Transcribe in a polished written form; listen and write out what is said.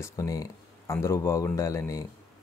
చేసుకుని అందరూ బాగుండాలని.